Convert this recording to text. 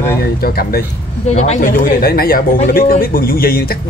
Cho cầm đi. Đó, cho vui đi, để nãy giờ buồn là biết buồn vụ gì chắc.